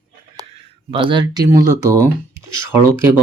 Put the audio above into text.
বাজারটি মূলত সড়কে।